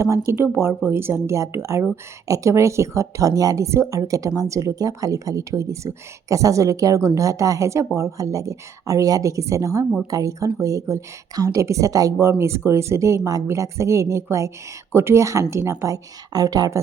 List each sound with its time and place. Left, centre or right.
0.0 s speech: right
12.2 s speech: right
16.3 s speech: right